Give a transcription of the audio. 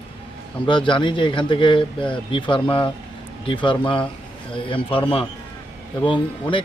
আমরা জানি যে এখান থেকে B Pharma, D Pharma, M Pharma এবং অনেক।